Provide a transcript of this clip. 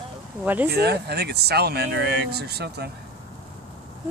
What is it? I think it's salamander eggs or something.